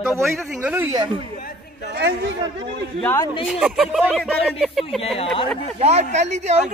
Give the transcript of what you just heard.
तो वही तो सिंगल हुई है। यार नहीं अंकल, मिस हुई है यार। यार पहली तो आउट।